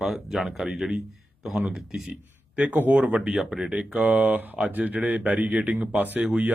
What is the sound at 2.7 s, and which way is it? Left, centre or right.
Speech, right.